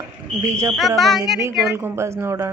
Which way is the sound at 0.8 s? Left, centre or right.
Centre.